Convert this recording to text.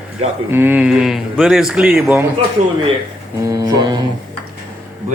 Дякую. Бери з хлібом. Ото чоловік. Що?